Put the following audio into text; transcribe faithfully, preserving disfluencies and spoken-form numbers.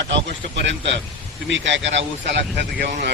आठ ऑगस्टपर्यंत तुम्ही काय करा, ऊसाला खत घेऊन.